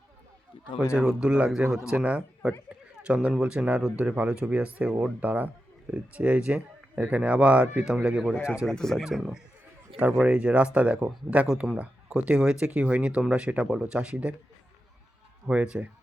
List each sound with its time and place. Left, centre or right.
0.9 s speech: centre
8.4 s speech: left
8.6 s speech: centre
9.0 s speech: centre
15.4 s speech: centre